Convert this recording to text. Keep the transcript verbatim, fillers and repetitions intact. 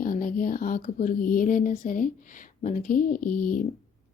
అలాగే ఆకు పురుగు ఏదైనా సరే మనకి ఈ.